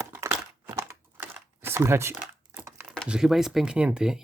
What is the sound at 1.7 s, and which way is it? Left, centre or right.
Speech, right.